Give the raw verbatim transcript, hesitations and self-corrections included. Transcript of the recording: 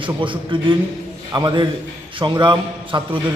একশো পঁয়ষট্টি দিন আমাদের সংগ্রাম ছাত্রদের।